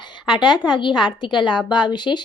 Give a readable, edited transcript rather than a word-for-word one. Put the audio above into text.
ಹಠಾತ್ತಾಗಿ ಆರ್ಥಿಕ ಲಾಭ, ವಿಶೇಷ.